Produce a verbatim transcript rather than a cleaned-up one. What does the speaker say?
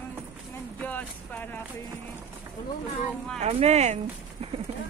Ng Diyos para ako yung tulungan. Amen.